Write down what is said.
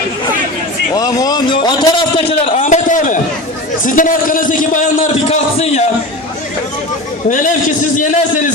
O taraftakiler Ahmet abi. Sizin arkanızdaki bayanlar bir kalksın ya. Velev ki siz yenerseniz.